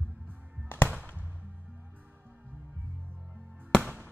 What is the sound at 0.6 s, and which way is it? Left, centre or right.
Music, left.